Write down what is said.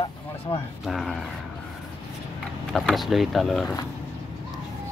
Nah, taples deui ta, Lur.